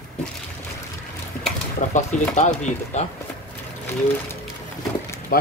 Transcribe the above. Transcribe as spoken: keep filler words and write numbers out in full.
Para facilitar a vida, tá? Eu